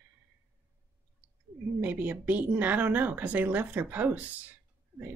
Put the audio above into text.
Maybe a beating, I don't know, because they left their posts. They